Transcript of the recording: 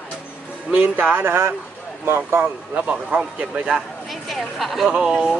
มีนจ๋านะฮะ มองกล้องแล้วบอกกับกล้องเจ็บไหมจ๊ะ ไม่เจ็บค่ะ โอ้โห